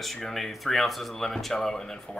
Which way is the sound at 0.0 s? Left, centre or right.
Centre.